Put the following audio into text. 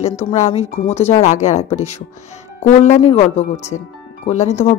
তোমরা আমি ঘুমোতে যাওয়ার আগে আর একবার এসো। কল্যাণীর গল্প করছেন, কল্যাণী তোমার।